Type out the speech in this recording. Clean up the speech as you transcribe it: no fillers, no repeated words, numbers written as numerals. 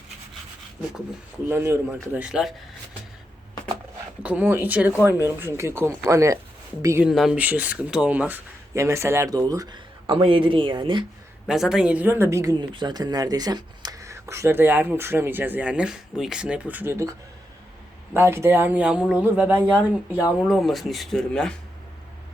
Bu kumu kullanıyorum arkadaşlar. Kumu içeri koymuyorum çünkü kum hani bir günden bir şey sıkıntı olmaz. Yemeseler de olur. Ama yedirin yani. Ben zaten yediriyorum da bir günlük zaten neredeyse. Kuşları da yarın uçuramayacağız yani. Bu ikisini hep uçuruyorduk. Belki de yarın yağmurlu olur ve ben yarın yağmurlu olmasını istiyorum ya.